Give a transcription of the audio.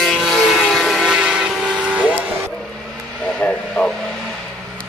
One ahead of.